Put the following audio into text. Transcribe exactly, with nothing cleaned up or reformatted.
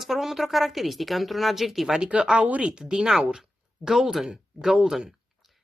Transformăm într-o caracteristică, într-un adjectiv, adică aurit, din aur. Golden, golden.